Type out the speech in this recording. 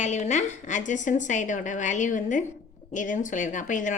வேல்யூனா adjacent சைடோட value வந்து இதுன்னு சொல்லியிருக்கோம். அப்போ இதனோட.